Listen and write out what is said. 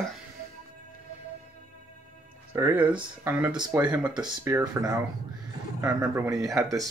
There he is. I'm going to display him with the spear for now. I remember when he had this